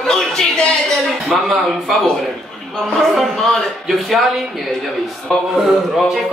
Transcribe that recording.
Uccideteli! Mamma, un favore. Mamma, sto male. Gli occhiali miei, li ha visto. Trovo, non trovo.